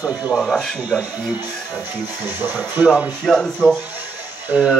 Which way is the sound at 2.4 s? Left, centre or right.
Right.